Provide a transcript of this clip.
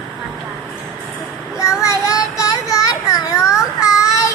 Giờ mày lên kéo ghế ngồi uống đi.